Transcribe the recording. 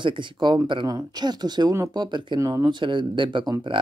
Che si comprano. Certo, se uno può, perché no, non se le debba comprare.